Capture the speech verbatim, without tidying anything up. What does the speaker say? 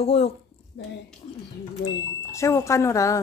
요거 네. 네. 새우 까노라.